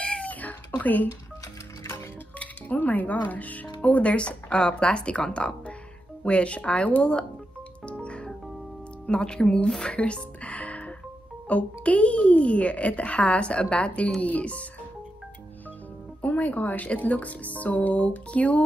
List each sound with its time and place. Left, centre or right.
0.0 s cat: centre
0.3 s cat: left
2.3 s a child's voice: left
7.8 s music: left
9.0 s a child's voice: centre
9.7 s music: centre
11.4 s a child's voice: left
16.2 s speech: left